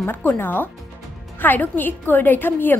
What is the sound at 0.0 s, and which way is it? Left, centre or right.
A woman's voice, left.